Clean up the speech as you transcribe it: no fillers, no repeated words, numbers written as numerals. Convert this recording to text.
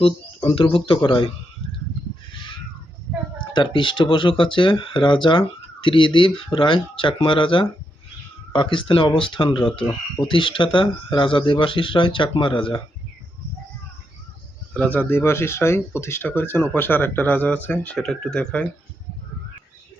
অন্তর্ভুক্ত করা হয়। তার পৃষ্ঠপোষক আছে রাজা ত্রিদিব রায় চাকমা রাজা, পাকিস্তানে অবস্থানরত। প্রতিষ্ঠাতা রাজা দেবাশিস রায় চাকমা রাজা। রাজা দেবাশিস রায় প্রতিষ্ঠা করেছেন। ওপাশে আর একটা রাজা আছে, সেটা একটু দেখায়।